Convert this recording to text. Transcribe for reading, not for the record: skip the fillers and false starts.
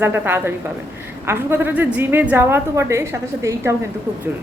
রেজাল্টটা তাড়াতাড়ি পাবেন। আসল কথাটা যে জিমে যাওয়া তো বটে, সাথে সাথে এইটাও কিন্তু খুব জরুরি।